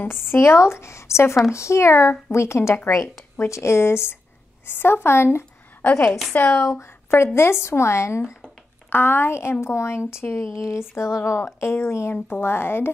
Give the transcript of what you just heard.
And sealed. So from here we can decorate, which is so fun. Okay, so for this one, I am going to use the little alien blood.